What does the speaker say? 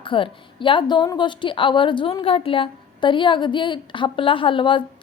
साखर या दोन गोष्टी आवर्जून घातल्या तरी अगदी आपला हलवा.